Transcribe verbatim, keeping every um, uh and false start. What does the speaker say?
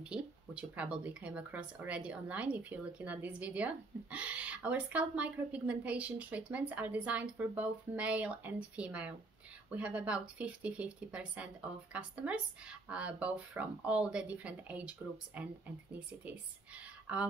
P, which you probably came across already online if you're looking at this video. Our scalp micropigmentation treatments are designed for both male and female. We have about fifty fifty percent of customers, uh, both from all the different age groups and ethnicities. Um,